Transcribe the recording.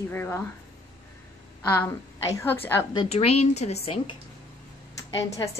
Very well. I hooked up the drain to the sink and tested.